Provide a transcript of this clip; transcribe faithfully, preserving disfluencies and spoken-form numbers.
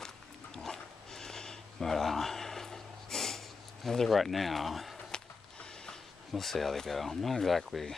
But uh, as of right now, we'll see how they go. I'm not exactly.